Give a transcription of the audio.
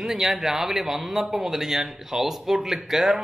ഇന്ന് ഞാൻ രാവിലെ വന്നപ്പോൾ മുതൽ ഞാൻ ഹൗസ് ബോട്ടിൽ കയറണം.